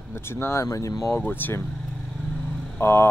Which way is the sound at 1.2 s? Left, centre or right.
Left.